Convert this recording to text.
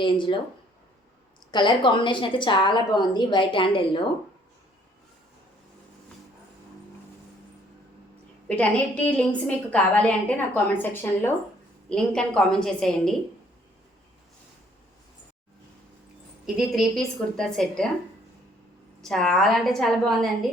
రేంజ్లో. Colour combination అయితే చాలా బాగుంది, white and yellow. వీటన్నిటి లింక్స్ మీకు కావాలి అంటే నాకు కామెంట్ సెక్షన్లో లింక్ అని కామెంట్ చేసేయండి. ఇది 3 పీస్ కుర్తా సెట్, చాలా అంటే చాలా బాగుందండి.